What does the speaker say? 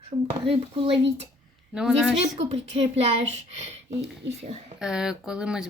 Чтобы рыбку ловить. Ну, у нас, Здесь рыбку прикрепляешь и все. Коли ми.